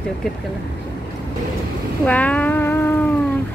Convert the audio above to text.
Joget kalau. Wow.